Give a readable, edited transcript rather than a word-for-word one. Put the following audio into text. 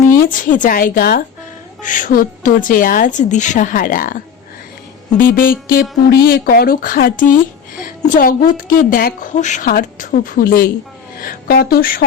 নিয়েছে জায়গা, সত্য যে আজ দিশাহারা। বিবেককে পুড়িয়ে করো খাঁটি, জগৎকে দেখো স্বার্থ ভুলে। কত।